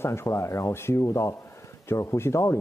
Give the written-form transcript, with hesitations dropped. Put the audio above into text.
散出来，然后吸入到就是呼吸道里。